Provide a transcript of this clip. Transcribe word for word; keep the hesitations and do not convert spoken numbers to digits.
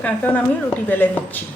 এখন আমি রুটি বেলে নিচ্ছি।